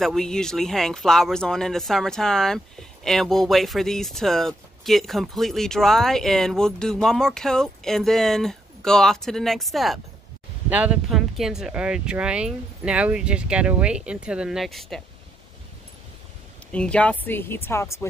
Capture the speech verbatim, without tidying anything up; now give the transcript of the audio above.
That we usually hang flowers on in the summertime, and we'll wait for these to get completely dry, and we'll do one more coat and then go off to the next step. Now the pumpkins are drying. Now we just gotta wait until the next step. And y'all see he talks with